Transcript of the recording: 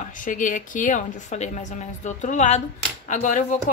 Cheguei aqui, onde eu falei mais ou menos do outro lado. Agora eu vou